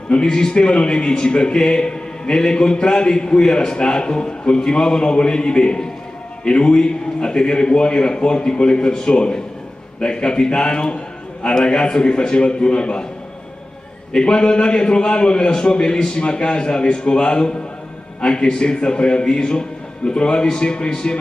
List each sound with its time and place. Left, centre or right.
0.3 s a man's voice: left
1.0 s a man's voice: centre
1.3 s a man's voice: left
14.1 s a man's voice: left
16.2 s a man's voice: left